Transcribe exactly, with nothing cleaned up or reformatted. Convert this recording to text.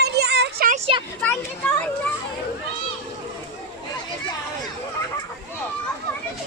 Dia Syasha panggil tolong.